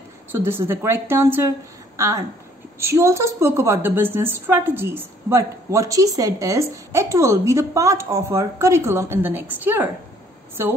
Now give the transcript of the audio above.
So this is the correct answer. And she also spoke about the business strategies, but what she said is it will be the part of our curriculum in the next year. So